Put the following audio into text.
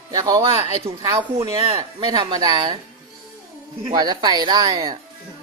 อยากขอว่าไอ้ถุงเท้าคู่เนี้ย ไม่ธรรมดานะกว่าจะใส่ได้อะ